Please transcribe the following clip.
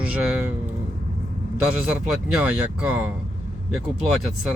Вже навіть зарплатня, яку платять.